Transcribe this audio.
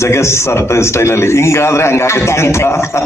Jaggesh sir ಸ್ಟೈಲಲ್ಲಿ ಹಿಂಗಾದ್ರೆ ಹಂಗಾಗುತ್ತೆ ಅಂತ.